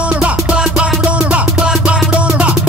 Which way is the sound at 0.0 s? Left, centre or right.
Right.